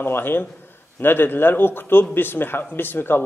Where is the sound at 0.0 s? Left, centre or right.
Left.